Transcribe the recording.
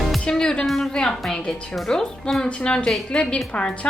Şimdi ürünümüzü yapmaya geçiyoruz. Bunun için öncelikle bir parça